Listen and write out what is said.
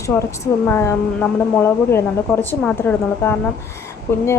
കുറച്ച് നമ്മൾ മുളക് പൊടി ഇടുന്നുണ്ട്, കുറച്ച് മാത്രമേ ഇടുന്നുള്ളൂ. കാരണം കുഞ്ഞ്.